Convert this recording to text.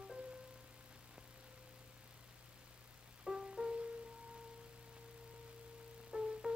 (no speech)